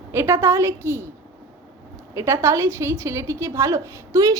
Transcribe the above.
এটা তাহলে কি? এটা তাহলে সেই ছেলেটি কি ভালো? তুই